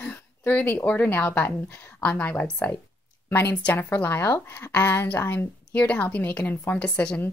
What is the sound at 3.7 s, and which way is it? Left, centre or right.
Speech, left.